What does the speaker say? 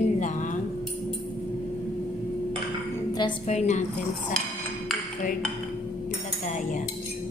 Lang. Transfer natin sa prepared na lagayan.